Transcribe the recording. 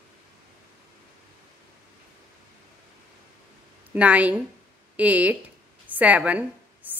9, 8, 7.